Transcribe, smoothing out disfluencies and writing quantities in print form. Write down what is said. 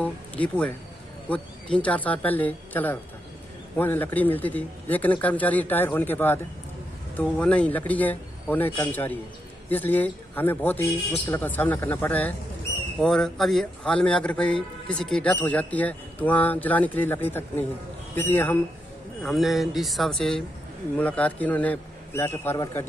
Depot है वो 3-4 साल पहले चला था, वहाँ लकड़ी मिलती थी, लेकिन कर्मचारी रिटायर होने के बाद तो वो नहीं लकड़ी है और नहीं कर्मचारी है, इसलिए हमें बहुत ही मुश्किल का सामना करना पड़ रहा है। और अभी हाल में अगर कोई किसी की डेथ हो जाती है तो वहाँ जलाने के लिए लकड़ी तक नहीं है, इसलिए हमने डीसी साहब से मुलाकात की, उन्होंने लेटर फॉरवर्ड कर दिया।